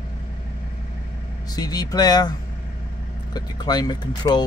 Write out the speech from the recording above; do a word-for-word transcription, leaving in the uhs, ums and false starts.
C D player, got your climate control.